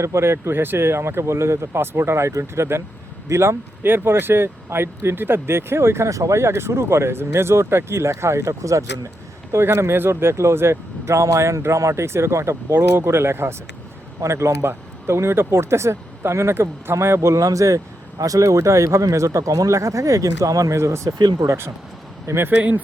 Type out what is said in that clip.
এরপরে একটু হেসে আমাকে বললো যে পাসপোর্ট আর I-20টা দেন, দিলাম। এরপরে সে I-20টা দেখে ওইখানে সবাই আগে শুরু করে যে মেজরটা কি লেখা এটা খোঁজার জন্যে। তো ওইখানে মেজর দেখলো যে ড্রামা অ্যান্ড ড্রামাটিক্স এরকম একটা বড় করে লেখা আছে, অনেক লম্বা। তো উনি ওইটা পড়তেছে। তো আমি ওনাকে থামাইয়া বললাম যে আসলে ওইটা এইভাবে মেজরটা কমন লেখা থাকে, কিন্তু আমার মেজর হচ্ছে film production, MFA in.